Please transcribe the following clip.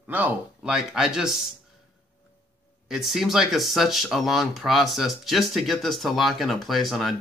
No, like, it seems like it's such a long process just to get this to lock into place, and I